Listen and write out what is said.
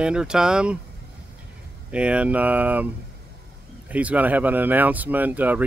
Standard Time, and he's going to have an announcement.